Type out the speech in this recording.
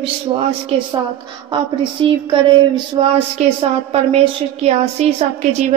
विश्वास के साथ आप रिसीव करें, विश्वास के साथ परमेश्वर की आशीष आपके जीवन।